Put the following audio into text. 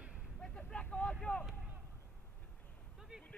Păi se pleacă, Ojo!